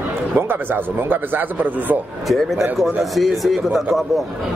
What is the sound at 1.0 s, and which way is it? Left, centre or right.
Speech, right.